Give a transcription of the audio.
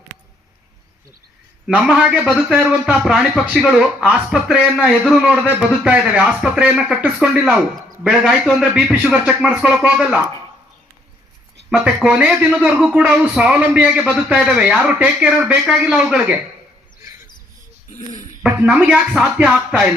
ನಮ್ಮ ಹಾಗೆ ಬದುಕ್ತಾ ಇರುವಂತಹ ಪ್ರಾಣಿ ಪಕ್ಷಿಗಳು ಆಸ್ಪತ್ರೆಯನ್ನ ಎದುರು ನೋಡದೆ ಬದುಕ್ತಾ ಇದ್ದಾವೆ. ಆಸ್ಪತ್ರೆಯನ್ನ ಕಟ್ಟಿಸ್ಕೊಂಡಿಲ್ಲ ಅವು. ಬೆಳಗಾಯ್ತು ಅಂದ್ರೆ BP sugar check ಮಾಡಿಸ್ಕೊಳಕ್ ಹೋಗಲ್ಲ. ಮತ್ತೆ ಕೊನೆ ದಿನದವರೆಗೂ ಕೂಡ ಅವು ಸ್ವಾವಲಂಬಿಯಾಗಿ ಬದುಕ್ತಾ ಇದ್ದಾವೆ. ಯಾರು ಟೇಕ್ ಕೇರ್ ಬೇಕಾಗಿಲ್ಲ ಅವುಗಳಿಗೆ. ಬಟ್ ನಮ್ಗೆ ಯಾಕೆ ಸಾಧ್ಯ ಆಗ್ತಾ ಇಲ್ಲ?